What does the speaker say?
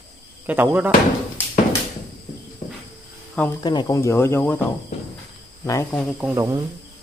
Cái tủ đó đó. Không, cái này con dựa vô cái tủ. Nãy con đụng.